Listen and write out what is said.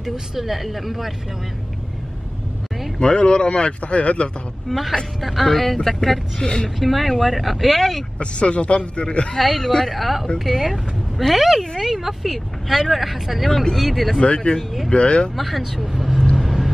بدي وصلوا ما بعرف لوين. ما هي الورقة معك، افتحيها، هات لفتحها. ما حافتح. إيه تذكرت شيء انه في معي ورقة. ياي أساسا مش هتعرفي تقريها. هاي الورقة، okay. هي ما في، هاي الورقة حسلمها بايدي للسعودية. بيعيها؟ ما حنشوفها.